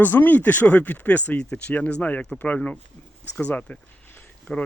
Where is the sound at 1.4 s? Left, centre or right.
Centre; by 4.3 s left.